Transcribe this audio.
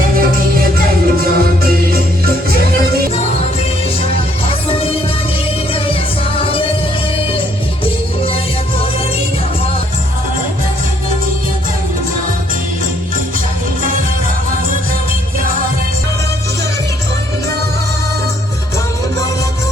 ಜನನಿಯ ತನುಜಾತೆ.